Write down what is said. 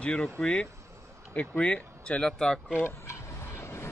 Giro qui e qui c'è l'attacco.